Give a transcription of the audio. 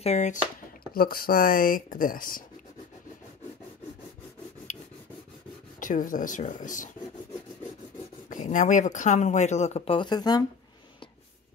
Thirds looks like this. Two of those rows. Okay, now we have a common way to look at both of them.